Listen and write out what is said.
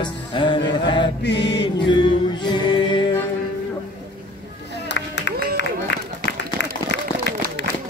And a Happy New Year.